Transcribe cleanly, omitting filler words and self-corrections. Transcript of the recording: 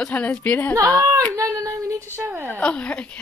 Got lesbian hair No, we need to show it. Oh, okay.